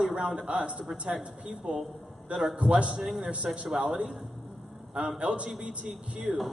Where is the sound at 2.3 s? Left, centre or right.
Right.